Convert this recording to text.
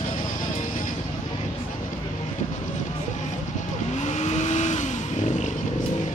(no speech)